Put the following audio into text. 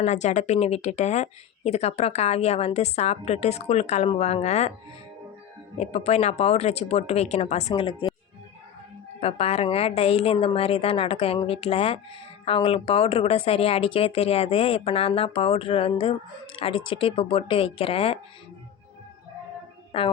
நான் ஜடை பின்னி விட்டுட்டேன். இதுக்கப்புறம் காவியா வந்து சாப்பிட்டுட்டு ஸ்கூலுக்கு கிளம்புவாங்க. இப்போ போய் நான் பவுட்ரு வச்சு பொட்டு வைக்கணும் பசங்களுக்கு. இப்போ பாருங்கள், டெய்லி இந்த மாதிரி தான் நடக்கும் எங்கள் வீட்டில். அவங்களுக்கு பவுட்ரு கூட சரியாக அடிக்கவே தெரியாது. இப்போ நான் தான் பவுட்ரு வந்து அடிச்சுட்டு இப்போ பொட்டு வைக்கிறேன். நாங்கள்.